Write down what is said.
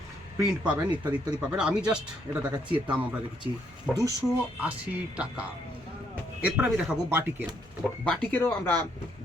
Print পাবেন, ইত্যাদি ইত্যাদি পাবেন। আমি জাস্ট এটা দেখাচ্ছি, এর দাম আমরা রেখেছি 280 টাকা। এরপর আমি দেখাবো বাটিকেরও আমরা।